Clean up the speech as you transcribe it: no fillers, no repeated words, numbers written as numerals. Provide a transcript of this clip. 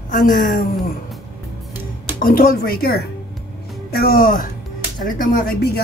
Ang control breaker. Pero saglit lang mga kaibigan.